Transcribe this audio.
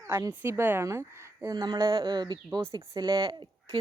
അൻസിബയാണ്. നമ്മൾ big boss 6-ലെ.